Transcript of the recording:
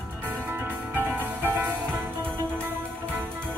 (no speech)